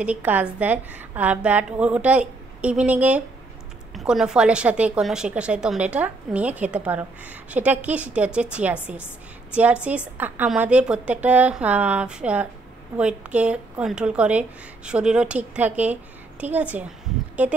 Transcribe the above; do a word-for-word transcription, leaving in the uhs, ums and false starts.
কাজ দেয়। আর বাট ওটা ইভিনিংয়ে কোনো ফলের সাথে, কোনো শেকের সাথে তোমরা এটা নিয়ে খেতে পারো। সেটা কি? সেটা হচ্ছে chia seeds. Chia seeds আমাদের প্রত্যেকটা ওয়েটকে কন্ট্রোল করে, শরীরও ঠিক থাকে, ঠিক আছে। এতে।